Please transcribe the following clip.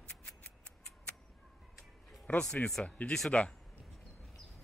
Родственница, иди сюда.